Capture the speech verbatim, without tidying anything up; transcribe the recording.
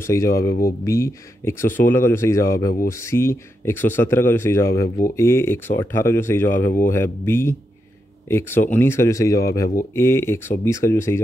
सही जवाब है वो बी, एक सौ सोलह का जो सही जवाब है वो सी, एक सौ सत्रह का जो सही जवाब है वो ए, एक सौ अट्ठारह जो सही जवाब है वो है बी, एक सौ उन्नीस का जो सही जवाब है वो ए, एक सौ बीस का जो सही।